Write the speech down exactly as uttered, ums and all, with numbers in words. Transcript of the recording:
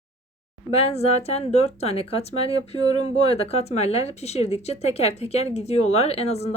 Ben zaten dört tane katmer yapıyorum. Bu arada katmerler pişirdikçe teker teker gidiyorlar. En azından